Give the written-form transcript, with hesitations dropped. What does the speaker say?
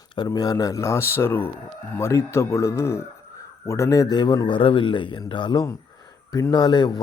அருமையான லாசரு மரித்த பொழுது உடனே தேவன் வரவில்லை என்றாலும் பின்னாலே.